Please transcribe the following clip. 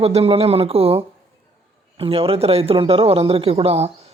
నేపథ్యంలోనే మనకు ఎవరైతే రైతులు ఉంటారో వారందరికీ కూడా.